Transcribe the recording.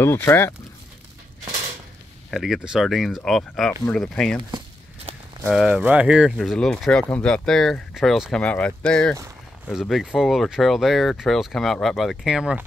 Little trap. Had to get the sardines off out from under the pan. Right here, there's a little trail comes out there. Trails come out right there. There's a big four-wheeler trail there. Trails come out right by the camera.